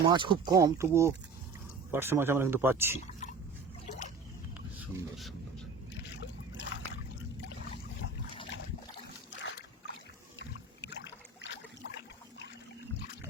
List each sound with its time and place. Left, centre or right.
0.1 s speech: centre
3.1 s drip: left
6.0 s boat: left
9.4 s boat: left
10.3 s rowboat: left